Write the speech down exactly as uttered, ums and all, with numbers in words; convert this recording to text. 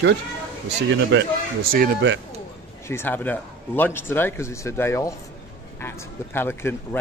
Good. We'll see you in a bit. We'll see you in a bit. She's having a lunch today because it's her day off at the Pelican.